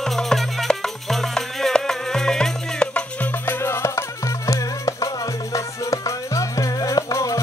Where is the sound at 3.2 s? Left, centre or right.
Left.